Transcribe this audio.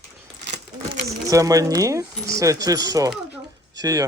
Це мені все чи що? Чи я?